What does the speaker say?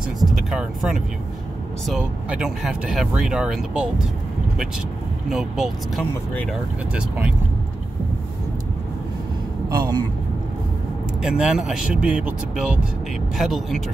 To the car in front of you, so I don't have to have radar in the Bolt, which no Bolts come with radar at this point. And then I should be able to build a pedal